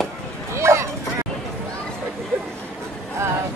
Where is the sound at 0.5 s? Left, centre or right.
Right.